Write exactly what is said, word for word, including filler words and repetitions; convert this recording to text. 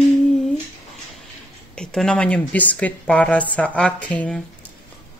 Ito naman yung biscuit para sa aking